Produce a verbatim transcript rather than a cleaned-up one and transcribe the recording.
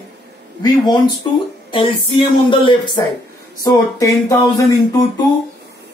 We want to L C M on the left side. So ten thousand into two.